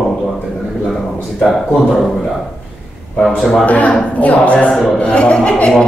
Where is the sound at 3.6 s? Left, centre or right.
Left.